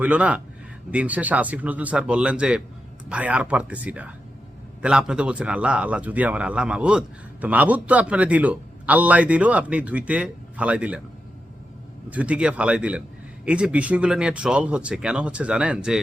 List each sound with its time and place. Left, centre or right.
0.0 s a man's voice: centre
12.1 s speech: centre